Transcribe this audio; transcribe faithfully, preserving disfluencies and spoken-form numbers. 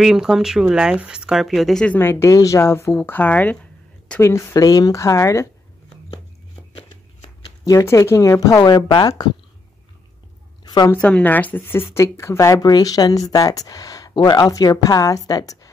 Dream come true life, Scorpio. This is my deja vu card, twin flame card. You're taking your power back from some narcissistic vibrations that were of your past that